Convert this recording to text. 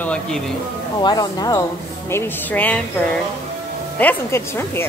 Like eating? Oh, I don't know. Maybe shrimp or... They have some good shrimp here.